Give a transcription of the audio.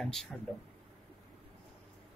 And shutdown.